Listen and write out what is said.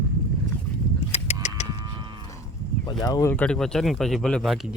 પછી આવું ઘડીક વાર ચરીને પછી ભલે ભાગી જાય.